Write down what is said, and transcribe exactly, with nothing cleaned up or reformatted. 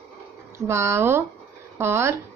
वाव और।